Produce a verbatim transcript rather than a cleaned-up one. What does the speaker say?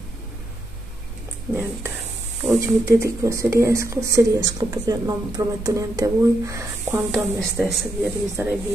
Niente, oggi mi dedico, se riesco, se riesco, perché non prometto niente a voi quanto a me stessa di registrare video.